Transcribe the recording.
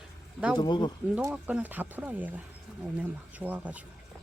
나 너도 먹어. 운동화끈을 다 풀어 얘가 오면 막 좋아가지고.